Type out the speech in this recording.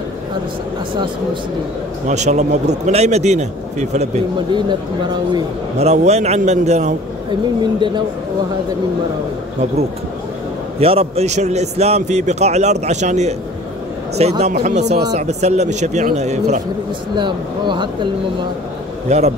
أساس مسلم. ما شاء الله، مبروك. من أي مدينة في فلبين؟ في مدينة مراوي. مراوي، وين عن مندناو؟ من مندناو وهذا من مراوي. مبروك. يا رب انشر الإسلام في بقاع الأرض عشان سيدنا محمد صلى الله عليه وسلم شفيعنا يفرح. نشر الإسلام وحتى الممات. يا رب.